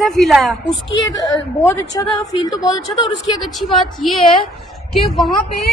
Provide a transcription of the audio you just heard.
Feel आया? उसकी एक बहुत अच्छा था फील, तो बहुत अच्छा था। और उसकी एक अच्छी बात ये है कि वहाँ पे।